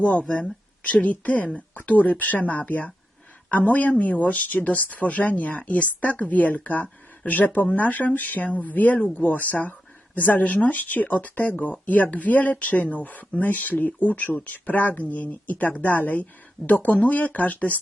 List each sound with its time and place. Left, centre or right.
0.0 s speech: left